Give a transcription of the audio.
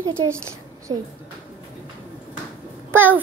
Just see. Well.